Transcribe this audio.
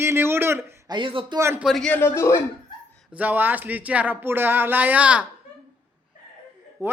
गेली उडून, हिचं तोंड पण गेलं धुवून. जेव्हा असली चेहरा पुढं आला या.